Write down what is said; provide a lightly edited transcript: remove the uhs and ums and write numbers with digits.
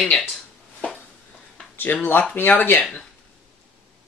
Dang it. Jim locked me out again.